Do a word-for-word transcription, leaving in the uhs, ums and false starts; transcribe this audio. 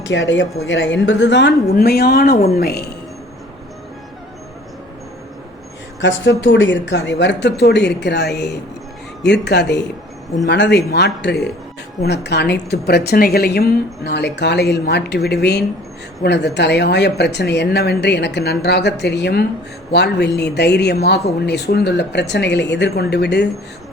அடைய போகிறாய் என்பதுதான் உண்மையான உண்மை. கஷ்டத்தோடு இருக்காதே, வருத்தத்தோடு இருக்கிறாயே இருக்காதே. உன் மனதை மாற்று. உனக்கு அனைத்து பிரச்சனைகளையும் நாளை காலையில் மாற்றி விடுவேன். உனது தலையாய பிரச்சனை என்னவென்று எனக்கு நன்றாக தெரியும். வாழ்வில் நீ தைரியமாக உன்னை சூழ்ந்துள்ள பிரச்சனைகளை எதிர்கொண்டு விடு.